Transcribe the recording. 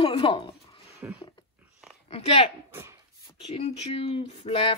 Okay. Chinchou, Flap.